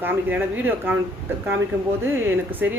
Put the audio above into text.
காமிக்கிறேன். ஏன்னா வீடியோ காமிக்கும்போது எனக்கு சரியாக.